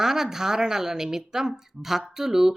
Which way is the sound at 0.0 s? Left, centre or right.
Centre.